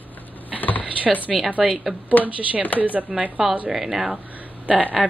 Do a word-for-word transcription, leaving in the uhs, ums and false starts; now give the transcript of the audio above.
Trust me, I have like a bunch of shampoos up in my closet right now that I've